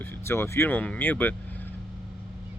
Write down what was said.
Цього фільму міг би.